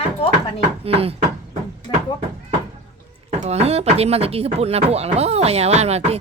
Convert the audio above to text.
กบบัดนี้ ได้กบ ก็ว่าเฮ้ยปฏิมาตะกี้คือปุ่นนะพวกแล้วบ่ว่าอย่าว่ามาติ